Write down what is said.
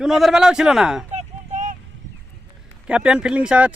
চুন ওদের বেলাও ছিল না। Captain fielding.